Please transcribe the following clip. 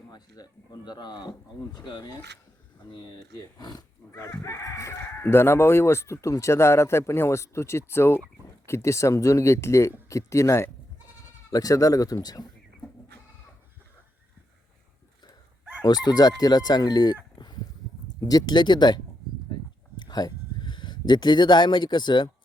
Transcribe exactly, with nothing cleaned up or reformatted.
अशीच आहे, पण जरा उंची कमी आहे आणि हे जाड थोडी. धनाभाऊ, ही वस्तू तुमच्या दारात आहे, पण ह्या वस्तूची चव किती समजून घेतली, किती नाही, लक्षात आलं का तुमच्या? वस्तू जातीला चांगली, जिथल्या तिथं आहे. हाय, जिथली तिथं आहे. म्हणजे कसं?